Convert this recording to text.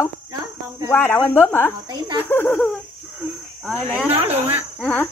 Đó, bông qua đậu anh bướm hả? Màu tím đó. Ờ nè. Nó luôn á. Hả?